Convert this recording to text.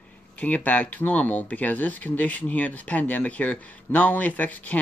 can get back to normal, because this condition here, this pandemic here, not only affects